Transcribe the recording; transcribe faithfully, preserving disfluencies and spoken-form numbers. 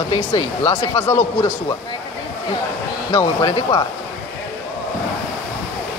Tem isso aí. Lá você faz a loucura sua. Não, em quarenta e quatro.